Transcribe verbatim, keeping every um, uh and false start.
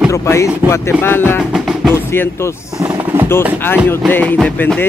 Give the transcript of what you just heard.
Nuestro país, Guatemala, doscientos dos años de independencia.